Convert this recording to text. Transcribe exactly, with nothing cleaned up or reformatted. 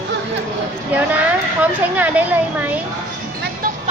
เดี๋ยวนะ พร้อมใช้งานได้เลยไหม มันต้อง